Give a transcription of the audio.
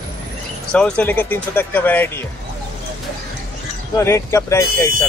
100 से लेकर 300 तक का वैरायटी है। तो रेट का प्राइस का हिसाब।